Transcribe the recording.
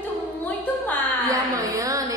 Muito mais. E amanhã,